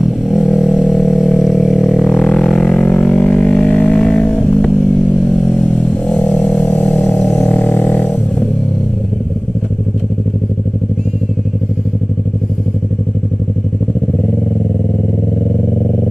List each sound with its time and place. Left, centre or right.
0.3 s a sound: centre
2.0 s music: centre
2.8 s music: left
3.1 s music: left
6.0 s a sound: centre
7.4 s music: left